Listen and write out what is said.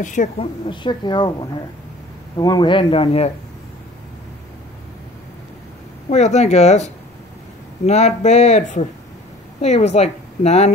Let's check the old one here. The one we hadn't done yet. What do y'all think, guys? Not bad for, I think it was like $9.